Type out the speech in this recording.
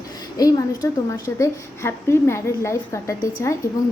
এই মানুষটা তোমার সাথে happy married life কাটাতে চায় এবং।